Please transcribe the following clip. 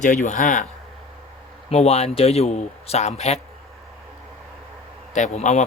เจออยู่5เมื่อวานเจออยู่3แพ็ค แต่ผมเอามา